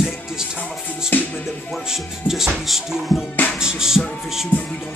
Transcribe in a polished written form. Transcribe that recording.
Take this time, I feel the spirit of worship. Just be still, no noxious service. You know we don't.